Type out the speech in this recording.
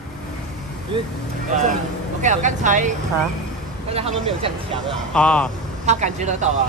因为 OK 啊，刚才他们没有这样强啊，他感觉得到啊。